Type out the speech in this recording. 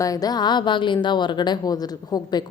ಇದೆ. ಆ ಬಾಗಿಲಿಂದ ಹೊರಗಡೆ ಹೋಗಬೇಕು.